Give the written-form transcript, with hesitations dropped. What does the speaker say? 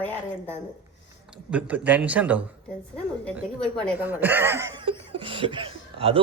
അറിയാം എന്താന്ന്. ടെൻഷൻ ഉണ്ടോ? ടെൻഷനൊന്നുമില്ല, പോയി പണിയൊക്കെ പറയും. അത്.